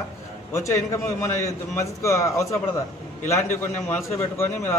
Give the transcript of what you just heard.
వచ్చే ఇన్కమ్ మన మస్జిద్కు అవసరపడదా? ఇలాంటివి కొన్ని మనసులో పెట్టుకొని మీరు.